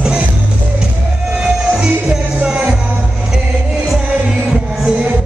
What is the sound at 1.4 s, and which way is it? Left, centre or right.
Music, centre.